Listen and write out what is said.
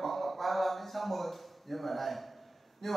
Khoảng là 35 đến 60. Nhưng mà đây.